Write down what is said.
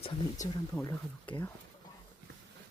저는 이쪽으로 한번 올라가 볼게요.